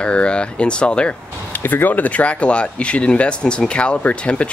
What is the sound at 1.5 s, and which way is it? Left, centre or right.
Speech, left.